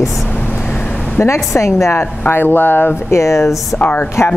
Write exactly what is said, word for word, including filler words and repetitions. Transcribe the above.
The next thing that I love is our cabinet.